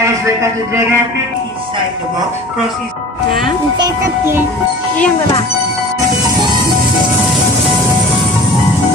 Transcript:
Guys, welcome to Dragon Inside the box. Cross is Ha? Iyang dala.